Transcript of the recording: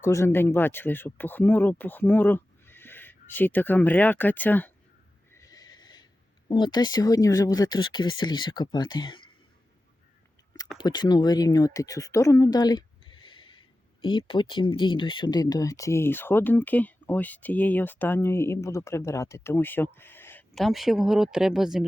Кожен день бачили, що похмуро, похмуро, ще й така мряка ця. От, а сьогодні вже буде трошки веселіше копати. Почну вирівнювати цю сторону далі. І потім дійду сюди до цієї сходинки, ось цієї останньої, і буду прибирати, тому що там ще вгород треба землю.